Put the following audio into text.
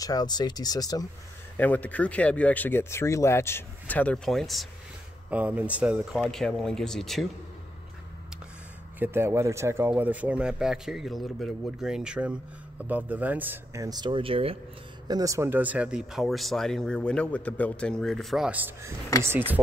Child safety system. And with the crew cab, you actually get three latch tether points instead of the quad cab only gives you two. Get that WeatherTech all-weather floor mat back here. You get a little bit of wood grain trim above the vents and storage area. And this one does have the power sliding rear window with the built-in rear defrost. These seats